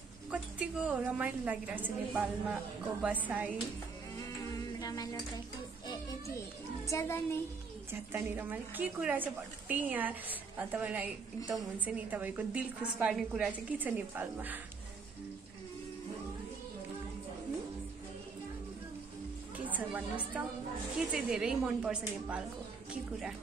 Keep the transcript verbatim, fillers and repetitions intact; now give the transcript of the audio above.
कतिको रमाइलो लागिरहेको छ नेपालमा को बसाइ? रमाइलो त यति ज्यादा नै। ज्यादा नै रमाइलो। के कुरा चाहिँ बढी यहाँ तपाईँलाई एकदम हुन्छ नि, तपाईँको दिल खुस पार्ने कुरा चाहिँ के छ नेपालमा? के छ भन्नुहोस् त? के चाहिँ धेरै मनपर्छ नेपालको, के कुरा?